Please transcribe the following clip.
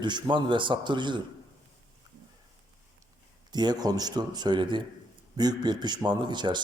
Düşman ve saptırıcıdır diye konuştu, söyledi. Büyük bir pişmanlık içerisinde.